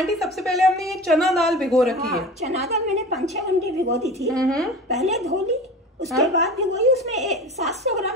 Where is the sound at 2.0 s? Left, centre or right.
Right.